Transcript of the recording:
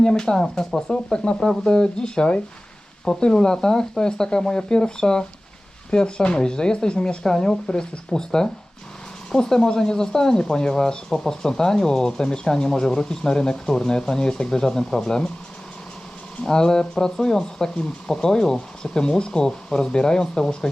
Nie myślałem w ten sposób. Tak naprawdę dzisiaj, po tylu latach, to jest taka moja pierwsza myśl, że jesteś w mieszkaniu, które jest już puste. Puste może nie zostanie, ponieważ po posprzątaniu to mieszkanie może wrócić na rynek wtórny, to nie jest jakby żaden problem. Ale pracując w takim pokoju, przy tym łóżku, rozbierając to łóżko.